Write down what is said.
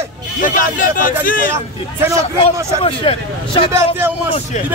Egalite, fratènite a, se nan grenn manchèt li ye. Libète yon manch.